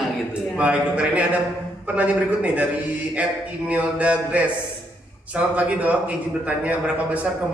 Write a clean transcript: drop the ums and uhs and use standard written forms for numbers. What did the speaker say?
Gitu. Baik dokter, ini ada penanya berikut nih dari @imeldagrace. Selamat pagi dok, izin bertanya berapa besar